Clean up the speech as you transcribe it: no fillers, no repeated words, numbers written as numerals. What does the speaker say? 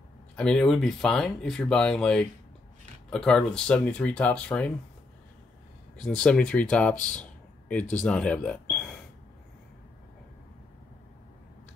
I mean, it would be fine if you're buying like a card with a 73 Topps frame, because in 73 Topps, it does not have that.